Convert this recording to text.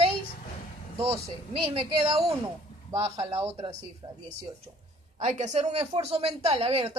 6, 12. Miss, me queda 1. Baja la otra cifra, 18. Hay que hacer un esfuerzo mental. A ver,